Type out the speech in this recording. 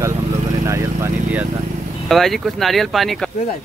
कल हम लोगों ने नारियल पानी लिया था। तो भाई जी कुछ नारियल पानी का।